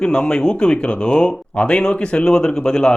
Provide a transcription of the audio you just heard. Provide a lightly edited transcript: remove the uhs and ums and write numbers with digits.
நம்மை ஊக்குவிக்கிறதோ அதை நோக்கி செல்லுவதற்கு பதிலாக.